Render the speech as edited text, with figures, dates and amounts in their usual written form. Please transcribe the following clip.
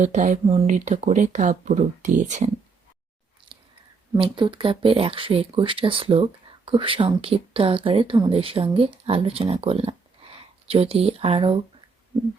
তাই মণ্ডিত করে কাব্যরূপ দিয়েছেন। মেঘদূত কাব্যের 121টা শ্লোক খুব সংক্ষিপ্ত আকারে তোমাদের সঙ্গে আলোচনা করলাম। যদি আরও